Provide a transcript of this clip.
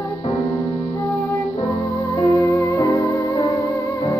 And